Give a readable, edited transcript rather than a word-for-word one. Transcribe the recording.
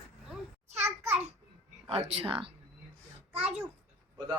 साखर. अच्छा. काजू.